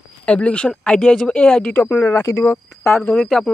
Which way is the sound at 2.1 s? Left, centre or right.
Left.